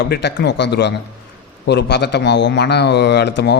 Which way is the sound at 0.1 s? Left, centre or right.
Left.